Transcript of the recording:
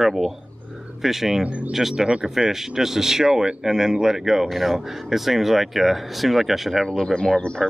Trouble fishing just to hook a fish, just to show it and then let it go. You know, it seems like I should have a little bit more of a purpose.